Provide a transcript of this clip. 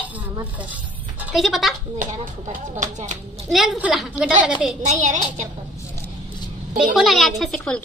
हाँ, मत कर। कैसे पता? मैं जाना था, बच्चा है। ले खोला, हमको डर लगत है। नहीं, अरे, चल खोल। देखो ना यार, अच्छा से खोल।